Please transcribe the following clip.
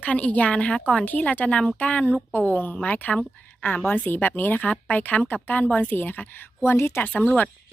คัญอีกอย่างนะคะ ก่อนที่เราจะนำก้านลูกโป่งไม้ค้ำบอนสีแบบนี้นะคะ ไปค้ำกับก้านบอนสีนะคะ ควรที่จะสำรวจ